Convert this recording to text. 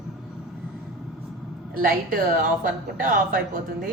Light of అనుకుంటే of అయిపోతుంది.